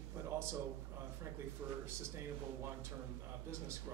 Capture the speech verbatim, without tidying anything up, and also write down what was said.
but also, uh, frankly, for sustainable long-term uh, business growth.